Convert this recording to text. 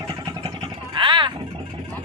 Ha?